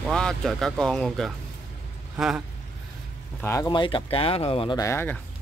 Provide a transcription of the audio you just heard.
Quá trời cá con luôn kìa. Ha. Thả có mấy cặp cá thôi mà nó đẻ kìa.